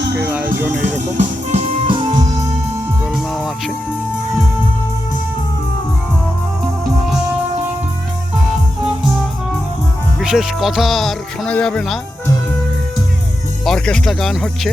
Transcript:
আয়োজন এইরকম, দোলনাও আছে। বিশেষ কথা আর শোনা যাবে না, অর্কেস্ট্রা গান হচ্ছে।